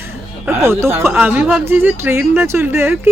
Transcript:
আর কতক্ষণ আমি ভাবছি যে ট্রেন না চলতে আর কি।